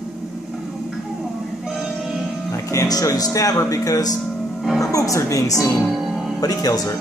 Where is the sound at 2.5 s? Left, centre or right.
Left.